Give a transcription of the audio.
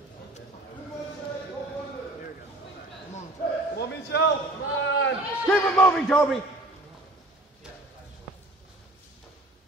Here we go. Come on. Come on, Michel. Come on. Keep it moving, Toby.